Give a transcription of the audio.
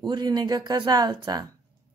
Urinega kazalca.